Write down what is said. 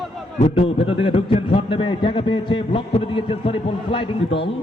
গুড্ডু ভেতর দিকে ঢুকছেন, শট নেবে, জায়গা পেয়েছে, ব্লক করে দিয়েছে শরীফুল, স্লাইডিং দল।